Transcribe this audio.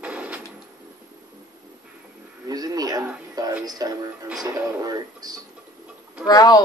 I'm using the M5 this time around, see how it works. Bro.